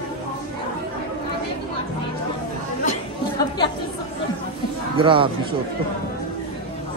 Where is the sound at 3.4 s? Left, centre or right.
Centre.